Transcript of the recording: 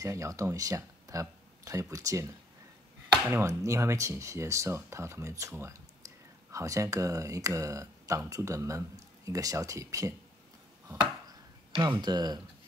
这样摇动一下，它就不见了。当你往另外一边倾斜的时候，它从旁边出来，好像一个挡住的门，一个小铁片。好，那我们的。